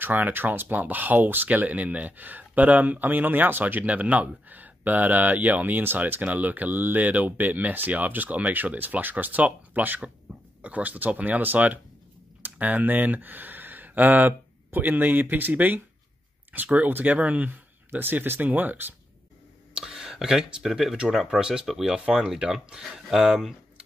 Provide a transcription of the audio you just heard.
Trying to transplant the whole skeleton in there. But I mean, on the outside, you'd never know. But yeah, on the inside, it's going to look a little bit messier. I've just got to make sure that it's flush across the top, flush across the top on the other side. And then put in the PCB, screw it all together, and let's see if this thing works. Okay, it's been a bit of a drawn-out process, but we are finally done.